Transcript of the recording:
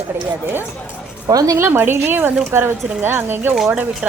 கிடையாது. குழந்தைங்களாம் மடியிலேயே வந்து உட்கார வச்சுருங்க, அங்கங்கே ஓட விட்டுற.